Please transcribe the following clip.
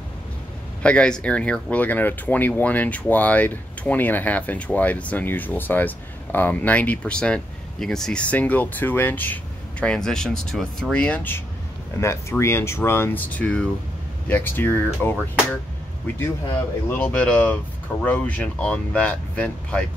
Hi guys, Aaron here. We're looking at a 21 inch wide, 20 and a half inch wide. It's an unusual size. 90%. You can see single 2 inch transitions to a 3 inch, and that 3 inch runs to the exterior over here. We do have a little bit of corrosion on that vent pipe.